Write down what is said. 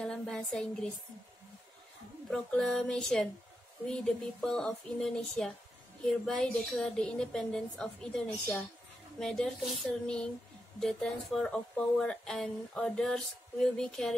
Dalam bahasa Inggris. Proclamation. We the people of Indonesia hereby declare the independence of Indonesia. Matter concerning the transfer of power and others will be carried.